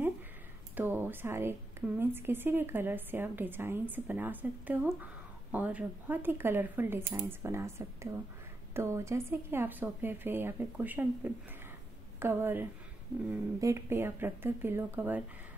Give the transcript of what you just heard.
तो सारे मीन्स किसी भी कलर से आप डिज़ाइंस बना सकते हो और बहुत ही कलरफुल डिज़ाइंस बना सकते हो। तो जैसे कि आप सोफे पे या फिर कुशन पे कवर, बेड पे आप रखते हो पिलो कवर।